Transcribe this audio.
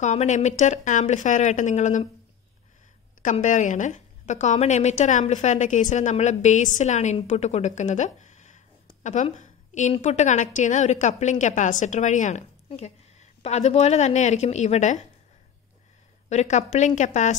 Common emitter ആംപ്ലിഫയറുമായിട്ട് നിങ്ങളൊന്ന് compare ചെയ്യണേ. അപ്പോൾ കോമൺ എമിറ്റർ ആംപ്ലിഫയറിന്റെ കേസിൽ നമ്മൾ ബേസിലാണ് ഇൻപുട്ട് കൊടുക്കുന്നത്. അപ്പം ഇൻപുട്ട് കണക്ട് ചെയ്യുന്ന ഒരു കപ്ലിംഗ് കപ്പാസിറ്റർ വഴിയാണ്. ഓക്കെ, അപ്പോൾ അതുപോലെ തന്നെയായിരിക്കും ഇവിടെ ഒരു കപ്ലിംഗ്.